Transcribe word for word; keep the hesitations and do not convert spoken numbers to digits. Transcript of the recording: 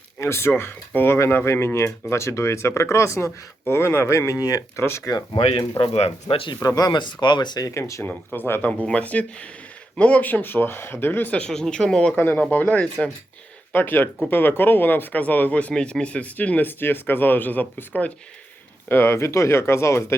Все, половина вимені, значить, доїться прекрасно, половина вимені трошки має проблем. Значить, проблеми склалися яким чином? Хто знає, там був мастит. Ну, в общем, що, дивлюся, що ж нічого молока не набавляється. Так як купили корову, нам сказали восьмий місяць стільності, сказали вже запускати. Е, в итоге оказалось,